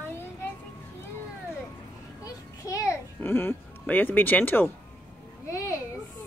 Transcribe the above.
Oh, you guys are cute. It's cute. But you have to be gentle. This.